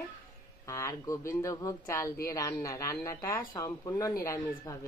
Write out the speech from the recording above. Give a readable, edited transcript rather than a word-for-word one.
আর গোবিন্দভোগ চাল দিয়ে রান্নাটা সম্পূর্ণ নিরামিষভাবে।